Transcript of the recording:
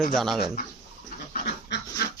জানাবেন।